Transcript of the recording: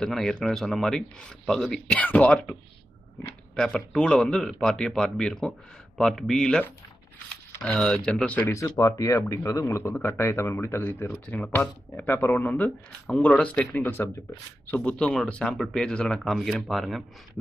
நான் ஏற்கனவே சொன்ன மாதிரி பகுதி பார்ட் பேப்பர் 2ல் வந்து part A, part B இருக்கும். பார்ட் பியில் general studies, part A அப்படிங்கிறது உங்களுக்கு வந்து கட்டாய தமிழ் மொழி தகுதி தேர்வு, சரிங்களா? பேப்பர் 1 வந்து உங்களோட technical subject. So புத்தகங்களோட sample பேஜஸ்லாம் நான் காமிக்கிறேன், பாருங்கள்.